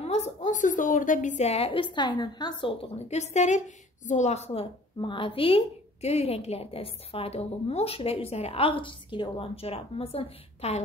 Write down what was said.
Onsuz da orada bizə öz tayının hansı olduğunu göstərir. Zolaqlı mavi, göy rənglərdə istifadə olunmuş və üzəri ağ cizgili olan corabımızın tayları.